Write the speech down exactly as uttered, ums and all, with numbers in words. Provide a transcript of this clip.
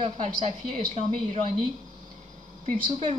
و فلسفی اسلام ایرانی، فیلسوف.